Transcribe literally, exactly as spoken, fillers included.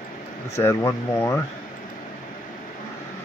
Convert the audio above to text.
Let's add one more.